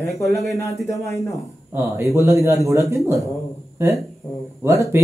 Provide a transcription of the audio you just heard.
ඒගොල්ලන්ගේ ඥාති තමයි ඉන්නවා. ආ, ඒගොල්ලන්ගේ ඥාති ගොඩක් ඉන්නවද? ඔව්. ඈ? ඔව්. ඔයාට.